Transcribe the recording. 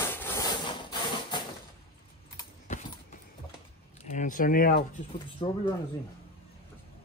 And so now just put the strawberry runners in.